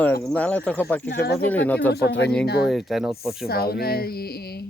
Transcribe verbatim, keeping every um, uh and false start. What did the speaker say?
No ale to chłopaki się No, ale chłopaki bawili, no to po muszą chodzić na treningu i ten odpoczywali. Saunę i, i